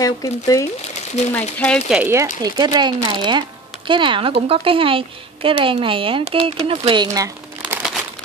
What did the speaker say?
Theo kim tuyến. Nhưng mà theo chị á thì cái ren này á, cái nào nó cũng có cái hay. Cái ren này á, cái nó viền nè.